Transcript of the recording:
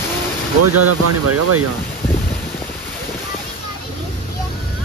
बहुत ज़्यादा पानी भर गया भाई यहाँ।